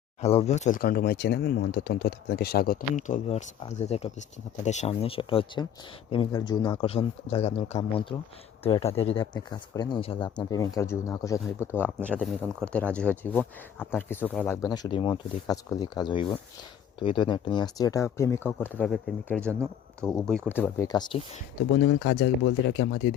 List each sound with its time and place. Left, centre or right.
0.2 s speech: left
21.9 s speech: left